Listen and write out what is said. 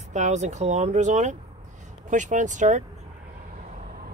1,000 kilometers on it. Push button start.